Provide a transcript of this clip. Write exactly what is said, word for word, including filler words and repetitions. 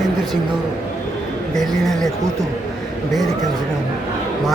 ಮಹೇಂದ್ರ ಸಿಂಗ್ ಅವರು ಡೆಲ್ಲಿನಲ್ಲೇ ಕೂತು ಬೇರೆ ಕೆಲಸಗಳನ್ನು.